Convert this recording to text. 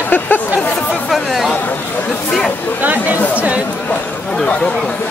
That's super funny. Let's see it. Right, Neil's turn. I'll do it properly.